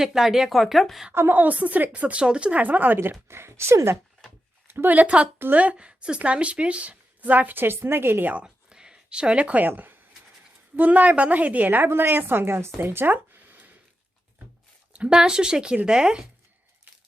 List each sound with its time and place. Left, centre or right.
0.0 s speech: centre
1.3 s a woman's voice: right
3.0 s speech: right
4.7 s speech: right
4.9 s a woman's voice: right
8.4 s a sound: centre
9.6 s a woman's voice: right
11.9 s a woman's voice: right
12.8 s a sound: right
14.9 s speech: centre